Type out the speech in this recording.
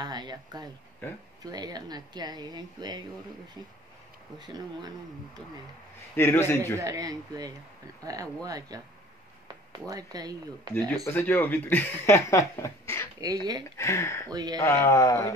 Yaya kai. Eh? Chweya ng'aki aye nchweya ore gose, gose na omwana ominto nere. Ere gose nchwe. Chweya are nchweya, gwacha, gwacha iyo. Ose chweya vitu. Eye, oye. Ah.